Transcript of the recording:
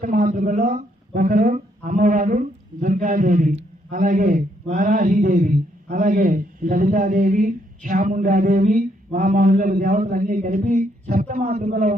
మాతృకలో ఒకరు అమ్మవారు దుర్గాదేవి, అలాగే వారాహిదేవి, అలాగే లలితాదేవి, చాముండాదేవి, మా దేవతలన్నీ కలిపి సప్తమాతృకలో.